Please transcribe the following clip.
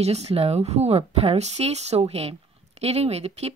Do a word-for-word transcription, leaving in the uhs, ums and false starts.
Religious law who were Pharisees saw him eating with people.